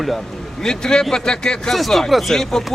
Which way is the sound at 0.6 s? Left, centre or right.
Centre.